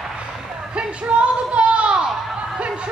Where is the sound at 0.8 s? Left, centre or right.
Right.